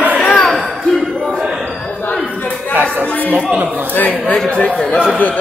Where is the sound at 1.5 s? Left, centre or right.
Centre.